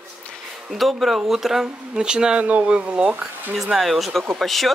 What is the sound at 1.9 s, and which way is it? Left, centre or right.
Speech, right.